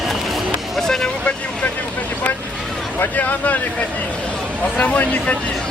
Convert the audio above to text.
Васяня, уходи, уходи, уходи. По диагонали ходи. По прямой не ходи.